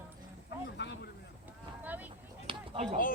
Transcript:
아이고.